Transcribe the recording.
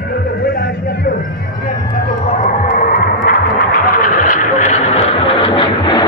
Piloto vuela este avión, realizando 4.